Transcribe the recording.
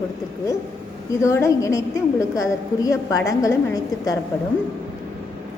கொடுத்துருக்கு. இதோடு இணைத்து உங்களுக்கு அதற்குரிய படங்களும் இணைத்து தரப்படும்.